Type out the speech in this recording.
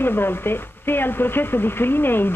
Volte se al processo di Frinei.